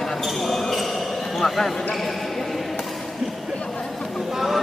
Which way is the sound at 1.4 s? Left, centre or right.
Centre.